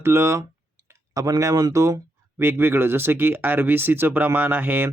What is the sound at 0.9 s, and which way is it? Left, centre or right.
Speech, right.